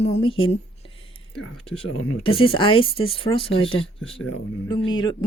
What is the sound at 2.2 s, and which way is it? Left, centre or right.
Speech, centre.